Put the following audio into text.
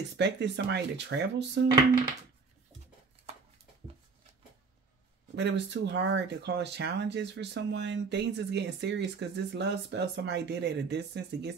Expecting somebody to travel soon, but it was too hard to cause challenges for someone. Things is getting serious because this love spell somebody did at a distance to get